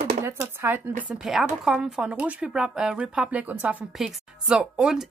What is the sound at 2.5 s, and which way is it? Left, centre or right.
Speech, centre.